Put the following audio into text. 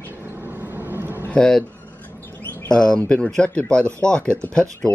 Had been rejected by the flock at the pet store.